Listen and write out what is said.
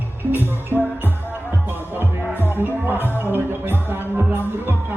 ก็จะมีศิลปะไม่ว่าจะเป็นการรำหรือว่าการ